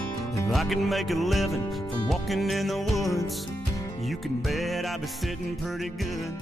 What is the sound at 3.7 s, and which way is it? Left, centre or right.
Music, left.